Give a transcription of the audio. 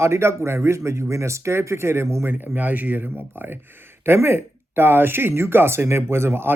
Arteta ကိုယ်တိုင် risk မယူဘဲနဲ့ scare ဖြစ်ခဲ့တဲ့ moment တွေအများကြီးရှိရတယ်မှာပါတယ်။ဒါပေမဲ့ဒါရှေ့ Newcastle နဲ့ပွဲစဉ်မှာ